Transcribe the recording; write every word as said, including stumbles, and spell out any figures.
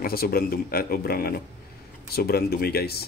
Na sa sobrang dum, uh, sobrang ano, sobrang dumi guys.